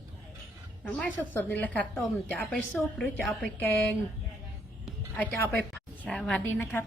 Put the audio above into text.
หน่อไม้สดๆนี่แหละค่ะต้มจะเอาไปซุปหรือจะเอาไปแกง อาจจะเอาไปสวัสดีนะคะ